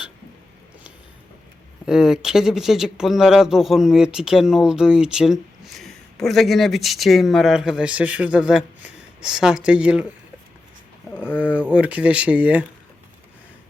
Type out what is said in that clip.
Kedi bitecik bunlara dokunmuyor tiken olduğu için. Burada yine bir çiçeğim var arkadaşlar. Şurada da sahte yıl orkide şeyi.